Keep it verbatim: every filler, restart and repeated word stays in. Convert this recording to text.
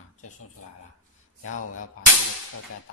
就送出来了。然后我要把这个侧盖打。